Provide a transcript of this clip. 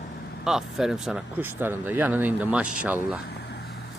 Aferin sana, kuşların da yanına indi maşallah.